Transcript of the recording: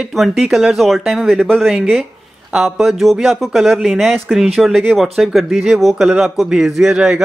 20 colours all time available रहेंगे। आप जो भी आपको कलर लेना है स्क्रीनशॉट लेके व्हाट्सएप कर दीजिए, वो कलर आपको भेज दिया जाएगा।